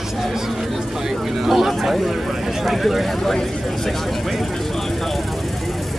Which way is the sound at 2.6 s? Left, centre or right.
Centre.